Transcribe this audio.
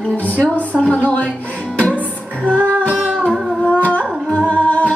Все со мной тоска.